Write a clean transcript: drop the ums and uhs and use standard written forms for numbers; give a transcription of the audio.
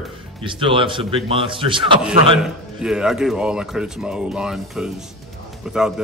You still have some big monsters up front. Yeah, I gave all my credit to my O-line because without